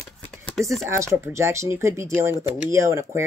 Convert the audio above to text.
This is astral projection. You could be dealing with a Leo, an Aquarius.